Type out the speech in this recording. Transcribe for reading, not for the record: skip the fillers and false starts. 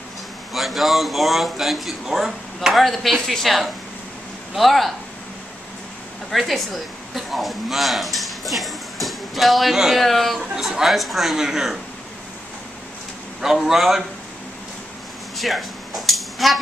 Black Dog, Laura, thank you. Laura? Laura, the pastry chef. Laura. A birthday salute. Oh, man. I'm telling you. There's ice cream in here. Robert Riley. Cheers. Happy.